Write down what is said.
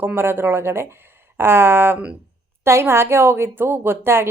ಬರೋದ್ರೊಳಗಡೆ time ಹಾಗೆ ಹೋಗಿತ್ತು, ಗೊತ್ತೇ ಆಗಲಿಲ್ಲ.